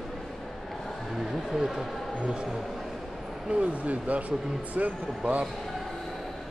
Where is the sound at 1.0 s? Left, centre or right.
Centre.